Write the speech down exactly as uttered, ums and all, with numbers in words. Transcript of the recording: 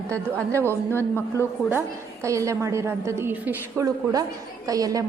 ಅಂಥದ್ದು. ಅಂದರೆ ಒಂದೊಂದು ಮಕ್ಕಳು ಕೂಡ ಕೈಯಲ್ಲೇ ಮಾಡಿರೋಂಥದ್ದು. ಈ ಫಿಶ್ಗಳು ಕೂಡ ಕೈಯಲ್ಲೇ.